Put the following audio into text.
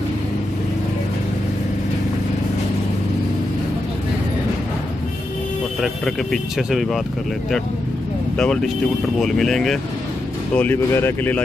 और ट्रैक्टर के पीछे से भी बात कर लेते हैं। डबल डिस्ट्रीब्यूटर बॉल मिलेंगे, ट्रॉली वगैरह के लिए।